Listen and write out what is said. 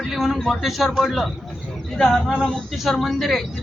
पडली म्हणून घोटेश्वर पडलं. तिथं हरणाला मुक्तेश्वर मंदिर आहे.